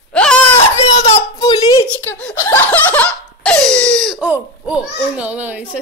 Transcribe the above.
Ah, filha da política! Oh, não, não, isso é